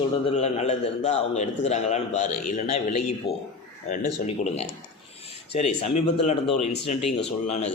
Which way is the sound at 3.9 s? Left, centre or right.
Left.